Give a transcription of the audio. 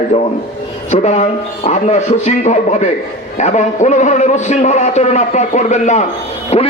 সুতরাং আপনারা সুশৃঙ্খল ভাবে এবং কোন ধরনের উচ্ছৃঙ্খল আচরণ আপনারা করবেন না। পুলিশ।